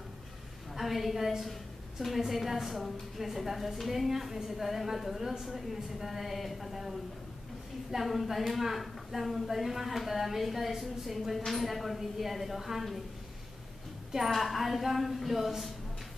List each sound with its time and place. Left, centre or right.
0.7 s a woman's voice: centre
14.1 s a woman's voice: centre